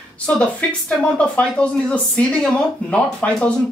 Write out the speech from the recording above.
So the fixed amount of 5,000 is a ceiling amount, not 5,000.